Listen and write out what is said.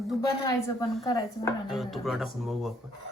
तू बनवायचं पण करायचं म्हणा. तुकडा टाकून बघू आपण.